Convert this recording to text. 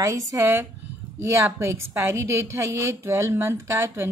Price है, ये आपका एक्सपायरी डेट है, ये 12 मंथ का।